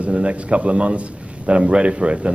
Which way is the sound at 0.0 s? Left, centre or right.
Right.